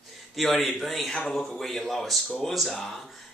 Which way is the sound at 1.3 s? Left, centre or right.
Centre.